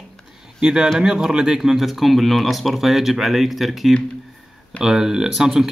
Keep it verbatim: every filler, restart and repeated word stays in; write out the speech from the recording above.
إذا لم يظهر لديك منفذ COM باللون الأصفر فيجب عليك تركيب السامسونج.